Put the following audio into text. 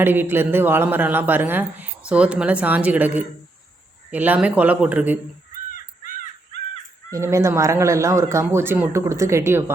வீட்டிலேருந்து வாழை மரம்லாம் பாருங்கள், சோத்து மேலே சாஞ்சு கிடக்கு. எல்லாமே கொலை போட்டிருக்கு. இனிமேல் இந்த மரங்களெல்லாம் ஒரு கம்பு வச்சு முட்டு கொடுத்து கட்டி வைப்பாங்க.